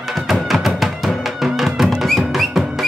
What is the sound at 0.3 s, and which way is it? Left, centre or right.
Music, centre.